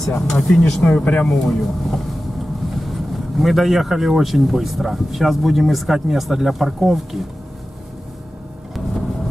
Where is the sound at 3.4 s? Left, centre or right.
Centre.